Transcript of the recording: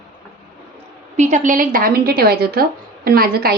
पीठ आपल्याला एक 10 मिनटं ठेवायचं होतं, पण माझं काही.